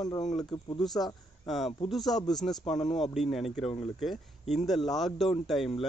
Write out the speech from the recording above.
பண்ணுறவங்களுக்கு புதுசாக பிஸ்னஸ் பண்ணணும் அப்படின்னு நினைக்கிறவங்களுக்கு இந்த லாக்டவுன் டைமில்.